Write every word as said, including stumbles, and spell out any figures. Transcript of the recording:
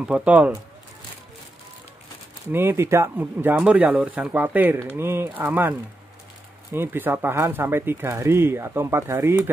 Botol. Ini tidak jamur ya lur, jangan khawatir, ini aman. Ini bisa tahan sampai tiga hari atau empat hari.